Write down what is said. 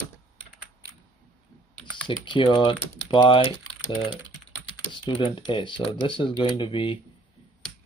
secured by the student A. So this is going to be